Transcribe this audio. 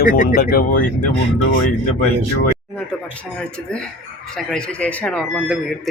മുണ്ടൊക്കെ പോയി, എന്റെ മുണ്ട് പോയി, എന്റെ ബെൽറ്റ് പോയി. എന്നിട്ട് ഭക്ഷണം കഴിച്ചത്. ഭക്ഷണം കഴിച്ച ശേഷമാണ് ഓർമ്മ എന്താ വീട്.